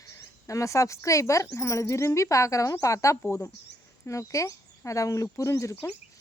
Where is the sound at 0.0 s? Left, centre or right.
Left.